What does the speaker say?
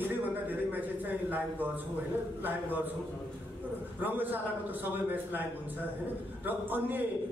धेरैभन्दा धेरै म्याचेस चाहिँ लाइभ गर्छौँ होइन, लाइभ गर्छौँ। रङ्गशालाको त सबै म्याच लाइभ हुन्छ होइन, र अन्य।